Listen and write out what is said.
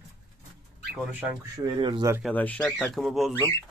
Konuşan kuşu veriyoruz arkadaşlar. Takımı bozdum.